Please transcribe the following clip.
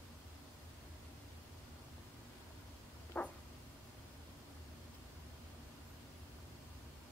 (no speech)